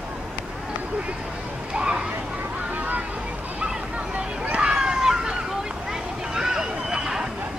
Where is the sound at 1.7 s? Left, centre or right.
Centre.